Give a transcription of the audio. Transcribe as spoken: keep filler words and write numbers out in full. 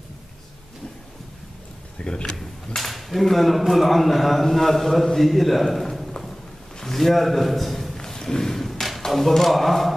إما نقول عنها أنها تؤدي إلى زيادة البضاعة.